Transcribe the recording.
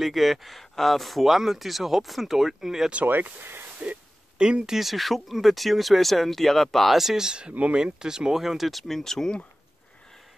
Form dieser Hopfendolden erzeugt. In diese Schuppen beziehungsweise an derer Basis. Moment, das mache ich uns jetzt mit dem Zoom.